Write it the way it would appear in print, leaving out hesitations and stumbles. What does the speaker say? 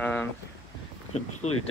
And conclude.